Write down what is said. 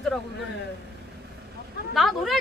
더라고 이거를. 나 노래할.